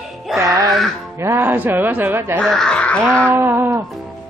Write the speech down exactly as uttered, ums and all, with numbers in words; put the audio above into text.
Trời ơi, à, sợ quá, sợ quá, chạy thôi. À.